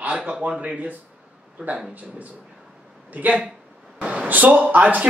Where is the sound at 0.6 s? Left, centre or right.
Right.